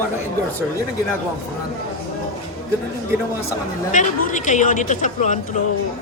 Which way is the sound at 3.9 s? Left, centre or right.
Left.